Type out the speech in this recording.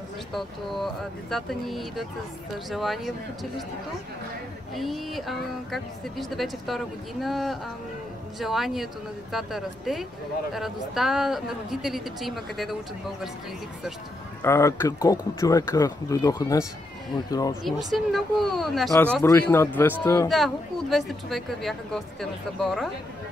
Защото децата ни идват с желание в училището и както се вижда вече втора година, желанието на децата расте, радостта на родителите, че има къде да учат български език също. А колко човека дойдоха днес? Имаше много наши гости. Аз броих над 200. Да, около 200 човека бяха гостите на събора.